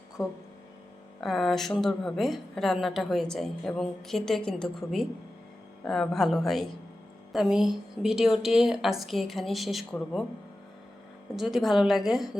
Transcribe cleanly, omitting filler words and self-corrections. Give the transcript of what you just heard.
খুব সুন্দরভাবে রান্নাটা হয়ে যায় এবং খেতে কিন্তু খুবই ভালো হয়। আমি ভিডিওটি আজকে এখানেই শেষ করব। যদি ভালো লাগে।